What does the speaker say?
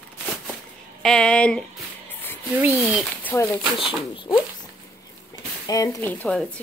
And 3 toilet tissues. Oops. And 3 toilet tissues.